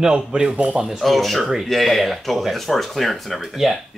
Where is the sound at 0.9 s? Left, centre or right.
Centre.